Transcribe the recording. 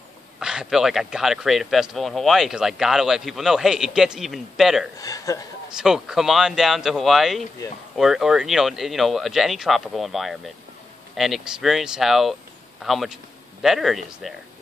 I feel like I got to create a festival in Hawaii because I got to let people know, hey, it gets even better. So come on down to Hawaii, or any tropical environment, and experience how much better it is there.